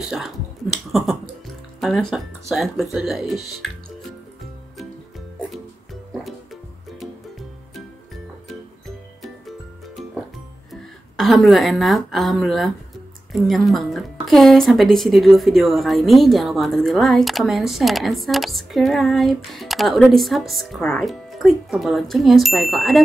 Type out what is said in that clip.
Susah. Karena seenak itu guys. Alhamdulillah enak, alhamdulillah kenyang banget. Oke, sampai di sini dulu video kali ini. Jangan lupa untuk di like, comment, share, and subscribe. Kalau udah di subscribe, klik tombol loncengnya supaya kalau ada